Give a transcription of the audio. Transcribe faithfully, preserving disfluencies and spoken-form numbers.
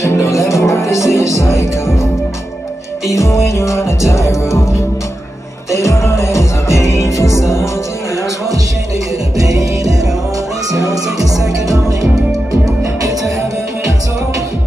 Don't let nobody say you're psycho, even when you're on a tightrope. They don't know that it's a pain for something else. What a shame they could have painted on this house. Take a second only. It's a habit when I talk.